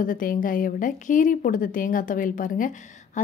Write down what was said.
தேங்காயை விட கீரி போடுற தேங்காய் துவையல் பாருங்கள்.